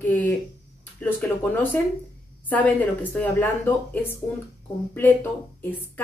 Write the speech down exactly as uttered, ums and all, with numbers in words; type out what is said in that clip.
Que los que lo conocen saben de lo que estoy hablando, es un completo escándalo.